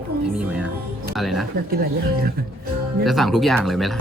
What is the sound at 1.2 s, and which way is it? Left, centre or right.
Speech, centre.